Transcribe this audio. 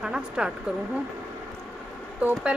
खाना स्टार्ट करूँ हूँ। तो पहले